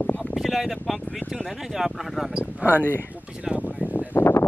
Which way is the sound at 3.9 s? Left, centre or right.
Left.